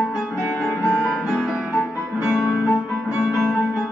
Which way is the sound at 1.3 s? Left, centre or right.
Centre.